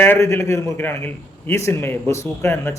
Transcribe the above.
വേറെ രീതിയിൽ കീറിമുറിക്കലാണെങ്കിൽ ഈ സിനിമയെ ബസൂക്ക എന്ന